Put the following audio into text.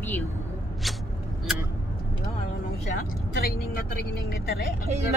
You. No, marunong siya. Training na training ni Tere.